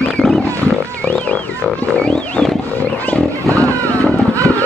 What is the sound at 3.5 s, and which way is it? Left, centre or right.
Vehicle, right.